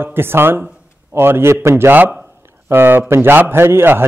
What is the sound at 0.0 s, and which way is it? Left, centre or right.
A man's voice, right.